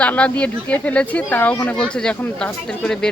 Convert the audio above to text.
তালা দিয়ে ঢুকিয়ে ফেলেছি, তাও ওখানে বলছে যে এখন তাড়াতাড়ি করে বের।